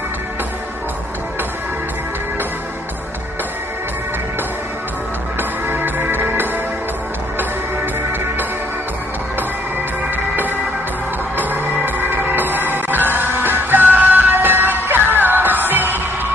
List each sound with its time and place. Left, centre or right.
5.4 s music: right
11.3 s music: right